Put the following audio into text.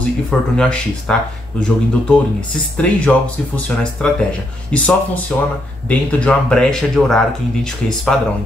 E Fortune OX, tá? O joguinho do Tourinho. Esses três jogos que funcionam a estratégia. E só funciona dentro de uma brecha de horário que eu identifiquei esse padrão.